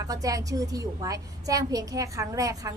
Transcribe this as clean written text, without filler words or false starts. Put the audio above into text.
ก็แจ้งชื่อที่อยู่ไว้ แจ้งเพียงแค่ครั้งแรกครั้ง